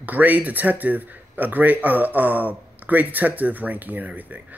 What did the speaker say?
gray detective, a gray detective ranking and everything.